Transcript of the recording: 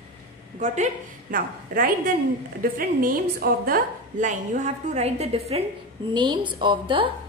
Got it? Now write the different names of the line. You have to write the different names of the